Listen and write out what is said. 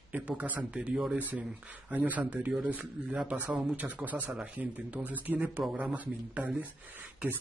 Épocas anteriores, en años anteriores, le ha pasado muchas cosas a la gente. Entonces tiene programas mentales que